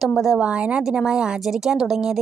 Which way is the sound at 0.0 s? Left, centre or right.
Centre.